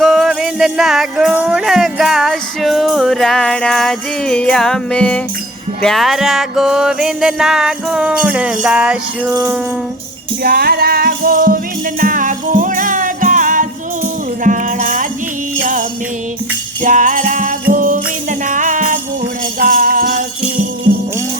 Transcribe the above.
ગોવિંદના ગુણ ગાશું રાણાજી અમે, પ્યારા ગોવિંદના ગુણ ગાશું. પ્યારા ગોવિંદના ગુણ ગાસુ રાણાજી અમે, પ્યારા ગોવિંદના ગુણ ગાસુ.